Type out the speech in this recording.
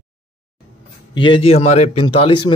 ये जी हमारे 45 मिनट।